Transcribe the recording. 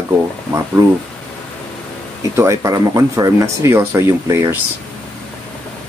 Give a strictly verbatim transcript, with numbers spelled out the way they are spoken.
Bago ma-approve. Ito ay para ma-confirm na seryoso yung players.